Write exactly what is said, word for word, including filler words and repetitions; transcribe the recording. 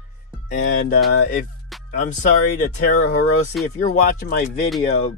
And uh, if I'm sorry to Taro Hirose, if you're watching my video,